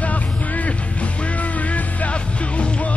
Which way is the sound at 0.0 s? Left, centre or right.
Left.